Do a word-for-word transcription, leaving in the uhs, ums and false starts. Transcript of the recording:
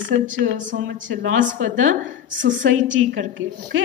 Such uh, so much loss for the society करके, okay.